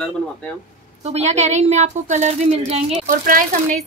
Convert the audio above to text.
बनवाते हैं हम। तो भैया कह रहे हैं इनमें आपको कलर भी मिल जाएंगे और प्राइस हमने।